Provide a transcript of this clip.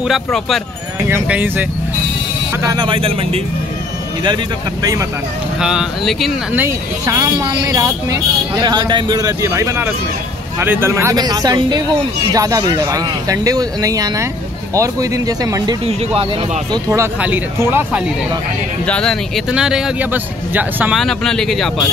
पूरा प्रॉपर हम कहीं से। मत आना भाई दालमंडी, इधर भी तो कतई मत आना। हाँ लेकिन नहीं, शाम वाम में रात में हर टाइम भीड़ रहती है भाई बनारस में। अरे दलमंडी में संडे को ज़्यादा भीड़ है भाई, संडे को नहीं आना है। और कोई दिन जैसे मंडे ट्यूसडे को आ गए ना तो थोड़ा खाली रहेगा, ज़्यादा नहीं, इतना रहेगा कि आप बस सामान अपना लेके जा पा।